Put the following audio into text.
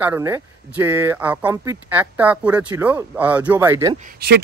কারণে যে কম্পিট অ্যাক্টটা করেছিল জো বাইডেন, সেটা।